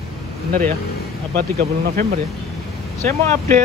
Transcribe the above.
Bener ya? Apa 30 November ya? Saya mau update.